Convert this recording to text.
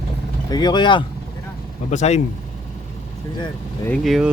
Thank you, kuya. Babasahin. Sige, sir. Thank you.